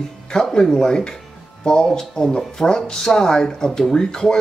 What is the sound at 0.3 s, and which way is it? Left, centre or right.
Speech, centre.